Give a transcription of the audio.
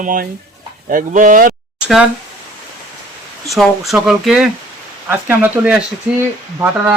একবার। নমস্কার সকলকে। আজকে আমরা চলে এসেছি ভাটারা।